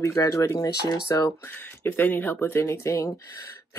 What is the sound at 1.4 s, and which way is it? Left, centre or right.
Speech, left.